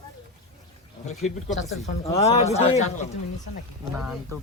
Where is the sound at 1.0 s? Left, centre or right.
Left.